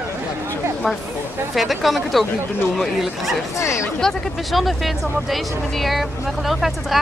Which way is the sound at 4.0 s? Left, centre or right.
Centre.